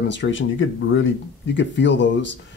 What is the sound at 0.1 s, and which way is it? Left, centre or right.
A man's voice, left.